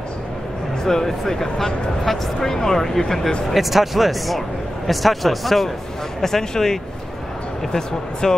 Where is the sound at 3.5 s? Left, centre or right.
Centre.